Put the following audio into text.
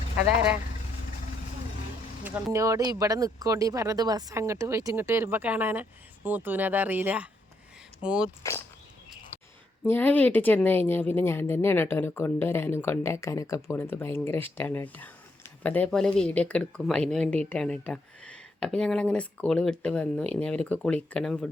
അതാരാ എന്നോട് ഇവിടെ നിൽക്കോണ്ടി പറഞ്ഞത്? ബസ് അങ്ങോട്ട് പോയിട്ട് ഇങ്ങോട്ട് വരുമ്പോൾ കാണാനാ. മൂത്തൂനതറിയില്ല. ഞാൻ വീട്ടിൽ ചെന്ന് കഴിഞ്ഞാൽ പിന്നെ ഞാൻ തന്നെയാണ് കേട്ടോ അവനെ കൊണ്ടുവരാനും കൊണ്ടാക്കാനൊക്കെ പോണത്. ഭയങ്കര ഇഷ്ടമാണ് കേട്ടോ. അപ്പോൾ അതേപോലെ വീഡിയോ ഒക്കെ എടുക്കും, അതിന് വേണ്ടിയിട്ടാണ് കേട്ടോ. അപ്പോൾ ഞങ്ങളങ്ങനെ സ്കൂൾ വിട്ട് വന്നു. ഇനി അവർക്ക് കുളിക്കണം, ഫുഡ്.